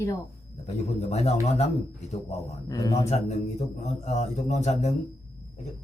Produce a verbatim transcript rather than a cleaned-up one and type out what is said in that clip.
ดอก แล้วไปอยู่พุ่นก็มาให้น้องนอนนำอีตุกเว้าหั่นเพิ่นนอนชั้นหนึ่งอีตุกนอนเอ่ออีตุกนอนชั้นหนึ่ง